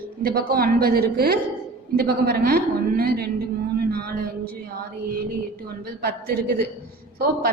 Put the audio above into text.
இந்த பக்கம் 9 இருக்குது. இந்த பக்கம் பாருங்கள், 1 2 3 4 5 6 7 8 9 10 இருக்குது. ஸோ.